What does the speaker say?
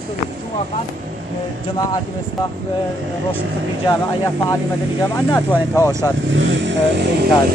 چون واقعا جەماعەتی مەسڵا ڕۆشنفکری جامعە یا فعالی مەدەنی جامعە ناتوانێت تەواو شار ئینکار.